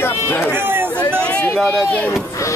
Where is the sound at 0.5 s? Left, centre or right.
Right.